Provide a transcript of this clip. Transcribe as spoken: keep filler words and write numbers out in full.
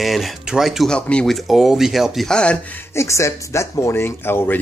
And tried to help me with all the help he had, except that morning I already